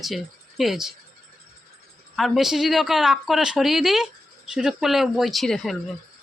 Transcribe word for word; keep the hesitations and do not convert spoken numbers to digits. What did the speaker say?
Page. আর বেশি যদি ওকে রাগ করে সরিয়ে দিই, সুযোগ পেলে বই ছিঁড়ে ফেলবে।